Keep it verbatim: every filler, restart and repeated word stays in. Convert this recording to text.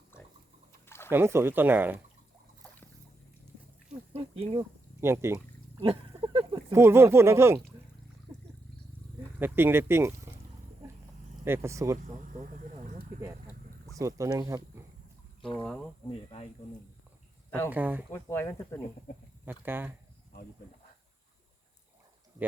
น่ะมันสวบอยู่ต้นหนานะ ยิงอยู่ ยังจริงพูดพูดพูดทั้งเครื่องได้ปิ้งได้ปิ้งได้ผสูตร สองตัวครับพี่น้องโอ้ที่แดดครับ สูตรตัวหนึ่งครับ สอง นี่ปลาอีกตัวหนึ่ง ปากกา โอ้ยปล่อยมันซะตัวนี้ ปากกา เอาอยู่เป็น